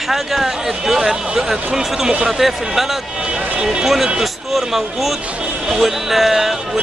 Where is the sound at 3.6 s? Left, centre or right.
Centre.